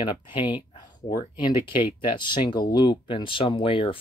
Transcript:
Going to paint or indicate that single loop in some way or